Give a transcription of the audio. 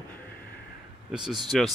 This is just